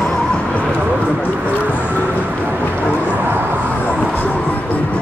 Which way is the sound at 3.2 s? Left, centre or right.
Right.